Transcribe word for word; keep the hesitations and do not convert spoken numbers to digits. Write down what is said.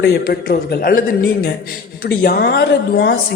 பெற்றோர்கள் அல்லது நீங்கள் இப்படி யாரை துவா.